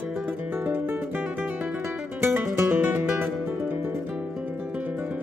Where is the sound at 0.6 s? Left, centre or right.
Right.